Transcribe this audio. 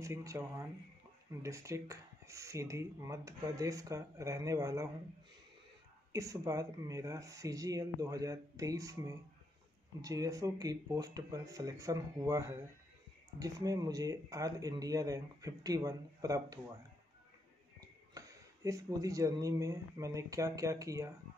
Singh Chauhan, district सीधी, मध्य प्रदेश का रहने वाला हूँ। इस बार मेरा CGL 2023 में JSO की पोस्ट पर सिलेक्शन हुआ है, जिसमें मुझे all India rank 51 प्राप्त हुआ है। इस पूरी जर्नी में मैंने क्या क्या किया।